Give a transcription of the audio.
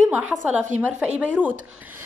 بما حصل في مرفأ بيروت.